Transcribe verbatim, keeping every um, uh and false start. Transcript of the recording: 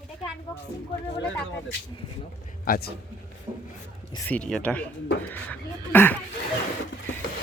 এটাকে আনবক্সিং করবে বলে টাকা। আচ্ছা, সিঁড়ি এটা।